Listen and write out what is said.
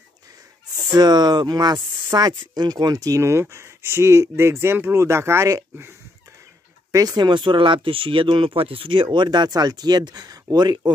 Să masați în continuu și, de exemplu, dacă are peste măsură lapte și iedul nu poate suge, ori dați alt ied, ori o